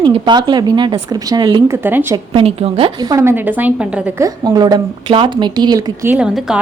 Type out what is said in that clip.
நீங்கள் பார்க்கல அப்படின்னா டிஸ்கிரிப்ஷனில் லிங்க் தரேன், செக் பண்ணிக்கோங்க. இப்போ நம்ம இந்த டிசைன் பண்ணுறதுக்கு உங்களோட கிளாத் மெட்டீரியலுக்கு கீழே வந்து